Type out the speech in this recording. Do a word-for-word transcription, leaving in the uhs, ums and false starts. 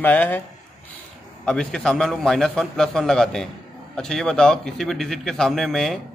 में आया है। अब इसके सामने हम लोग minus one plus one लगाते हैं। अच्छा ये बताओ, किसी भी डिजिट के सामने में।